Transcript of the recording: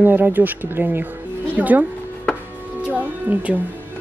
Одежки для них. Идем? Идем. Идем.